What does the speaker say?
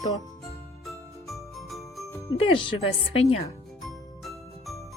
Де ж живе свиня?